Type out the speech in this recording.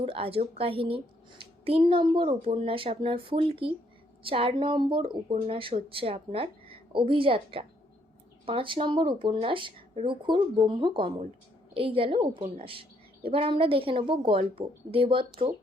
আজব কাহিনী। 3 নম্বর উপন্যাস আপনার ফুলকি। 4 নম্বর উপন্যাস হচ্ছে আপনার অভিযাত্রা। 5 নম্বর উপন্যাস রুখুর ব্রহ্মকমল। এই গেল উপন্যাস। এবার আমরা দেখে নেব গল্প। দেবত্র।